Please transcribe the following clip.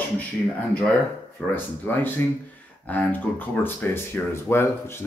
Machine and dryer, fluorescent lighting, and good cupboard space here as well, which is